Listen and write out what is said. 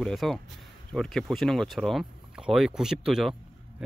그래서 이렇게 보시는 것처럼 거의 90도죠.